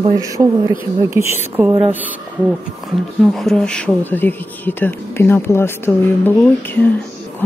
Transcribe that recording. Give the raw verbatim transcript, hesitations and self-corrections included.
Большого археологического раскопка. Ну хорошо, вот эти какие-то пенопластовые блоки.